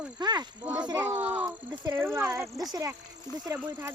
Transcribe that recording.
हा, दुसऱ्या दुसऱ्या दुसऱ्या दुसऱ्या बुळीत.